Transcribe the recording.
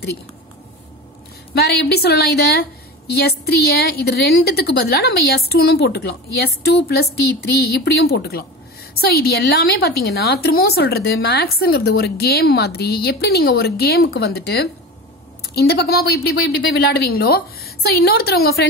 3. வேற எப்படி சொல்லலாம் இதை? S3 இது ரெண்டுத்துக்கு பதிலாக நம்ம S2ன்னு போட்டுக்கலாம். S2 plus T3 இப்படியும் போட்டுக்கலாம். ஸோ இது எல்லாமே பார்த்தீங்கன்னா திரும்பவும் சொல்றது, மேக்ஸுங்கிறது ஒரு கேம் மாதிரி. எப்படி நீங்க ஒரு கேமுக்கு வந்துட்டு இந்த பக்கமா போய் இப்படி போய் இப்படி போய் விளையாடுவீங்களோ, ஸோ இன்னொருத்தர் உங்க ஃப்ரெண்ட்.